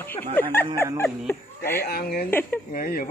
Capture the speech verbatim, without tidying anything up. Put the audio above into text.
Makanan nganu ini. Kayak angin. Nah, iya.